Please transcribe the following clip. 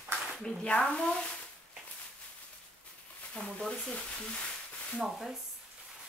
Vediamo. Pomodori secchi? Nopes.